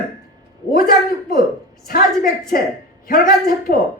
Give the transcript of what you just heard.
오장육부, 사지백체, 혈관세포,